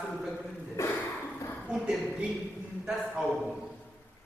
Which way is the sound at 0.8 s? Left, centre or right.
Left.